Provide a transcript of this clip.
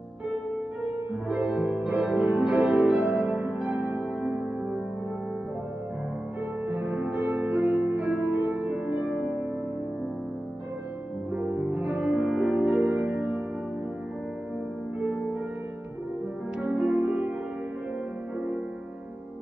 (no speech)